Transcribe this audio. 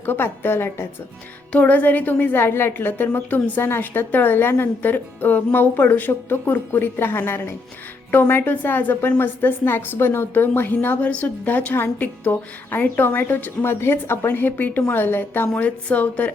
पातळ लाटायचं. थोडं जरी तुम्ही जाड लाटलं तर मग तुमचा नाश्ता तळल्यानंतर मऊ पडू शकतो, कुरकुरीत राहणार नाही. टोमॅटोचा आज आपण मस्त स्नॅक्स बनवतोय, महिनाभरसुद्धा छान टिकतो आणि टोमॅटोमध्येच आपण हे पीठ मळलं आहे, त्यामुळे चव तर.